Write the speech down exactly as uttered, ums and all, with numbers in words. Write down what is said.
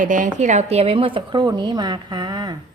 แดงที่เราเตรียมไว้เมื่อสักครู่นี้มาค่ะ